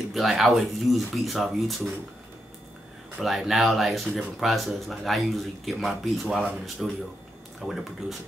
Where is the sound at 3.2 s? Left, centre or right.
Centre.